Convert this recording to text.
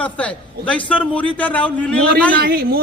रस्ता आहे. दहिसर मोरी त्या राव लिहिलेलं मोरी नाही.